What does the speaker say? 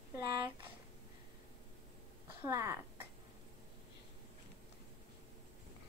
Black clock.